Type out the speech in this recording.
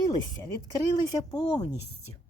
Відкрилися, відкрилися повністю.